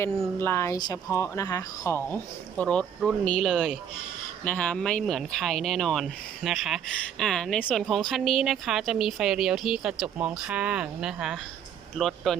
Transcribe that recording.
เป็นลายเฉพาะนะคะของรถรุ่นนี้เลย นะคะ ไม่เหมือนใครแน่นอนนะคะ ในส่วนของคันนี้นะคะจะมีไฟเลี้ยวที่กระจกมองข้างนะคะ รถตัว